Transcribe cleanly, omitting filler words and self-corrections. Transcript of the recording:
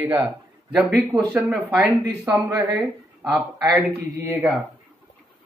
जब भी क्वेश्चन में फाइंड the सम रहे आप ऐड कीजिएगा।